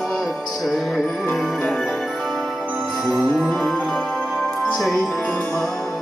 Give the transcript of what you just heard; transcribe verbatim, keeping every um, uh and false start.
अक्षर फूल चैतमा।